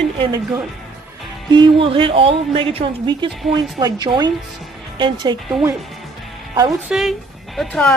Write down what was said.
And a gun. He will hit all of Megatron's weakest points like joints and take the win. I would say a tie.